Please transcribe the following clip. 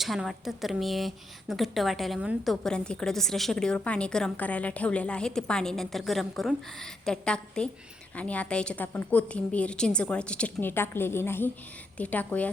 छान वाटतं. तर मी घट्ट वाटायला म्हणून तोपर्यंत इकडे दुसऱ्या शेगडीवर पाणी गरम करायला ठेवलेलं आहे. ते पाणी नंतर गरम करून त्यात टाकते. आणि आता याच्यात आपण कोथिंबीर, चिंचगुळाची चटणी टाकलेली नाही, ती टाकूया.